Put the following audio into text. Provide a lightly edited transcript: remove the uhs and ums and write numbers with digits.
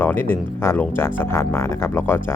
อนิดนึงถ้าลงจากสะพานมานะครับเราก็จะ